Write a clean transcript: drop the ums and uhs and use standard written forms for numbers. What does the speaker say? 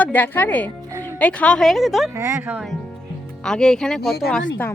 দেখা রে, এই খাওয়া হয়ে গেছে তোর? হ্যাঁ, খাওয়া। আগে এখানে কত আসতাম।